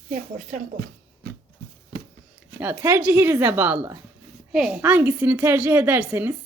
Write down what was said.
Ne korsan koy. Ya tercihinize bağlı. He. Hangisini tercih ederseniz.